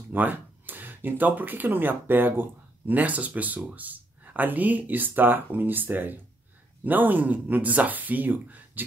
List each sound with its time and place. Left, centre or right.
0.1 s speech: right